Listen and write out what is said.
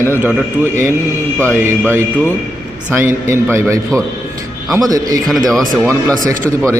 Minus dot dot two n pi by two sine n pi by four. আমাদের এইখানে দেওয়া আছে one plus x to the power.